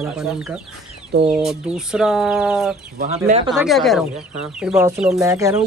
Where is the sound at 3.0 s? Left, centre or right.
Right.